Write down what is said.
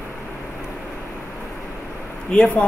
ये फॉर्म।